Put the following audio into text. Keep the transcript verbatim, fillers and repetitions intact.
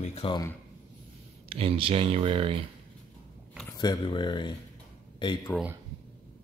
Come in January, February, April.